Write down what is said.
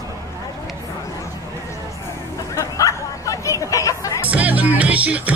Seven Nation.